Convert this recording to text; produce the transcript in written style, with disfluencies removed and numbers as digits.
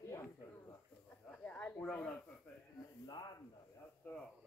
Die haben Sir gesagt oder so, ja? Ja, alles, Oder im Laden da, ja, Sir.